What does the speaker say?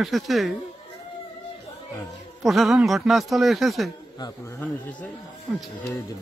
এসেছে? হ্যাঁ। প্রশাসন ঘটনাস্থলে এসেছে? হ্যাঁ, প্রশাসন এসেছে। এসে।